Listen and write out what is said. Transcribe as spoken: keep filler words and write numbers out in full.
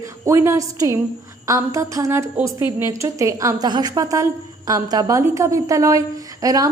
Winners team আমতা থানার ওসির নেতৃত্বে আমতা হাসপাতাল, আমতা বালিকা বিদ্যালয়, রাম।